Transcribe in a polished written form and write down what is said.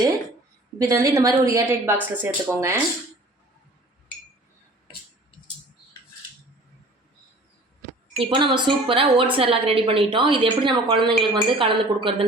இப்போ இதை வந்து இந்த மாதிரி ஒரு ஏர்டைட் பாக்ஸில் சேர்த்துக்கோங்க. இப்போ நம்ம சூப்பராக oats Cerelac ready பண்ணிட்டோம். இது எப்படி நம்ம குழந்தைங்களுக்கு வந்து கலந்து கொடுக்குறதுன்னு.